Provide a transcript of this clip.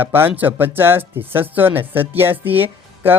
550થી 687.